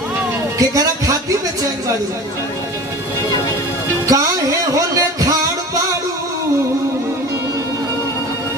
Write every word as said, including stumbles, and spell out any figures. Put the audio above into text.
केकरा खाती बेचैन बाड़ू, काहे होने खाड़ बाड़ू।